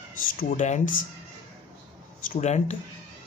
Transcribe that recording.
Student.